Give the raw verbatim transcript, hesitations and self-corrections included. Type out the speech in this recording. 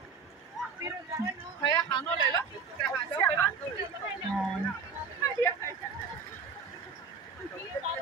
係啊，行落嚟咯，就行上去啦。 Ayan.